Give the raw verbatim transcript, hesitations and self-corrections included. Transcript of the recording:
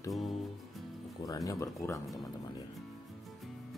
Itu ukurannya berkurang teman-teman ya.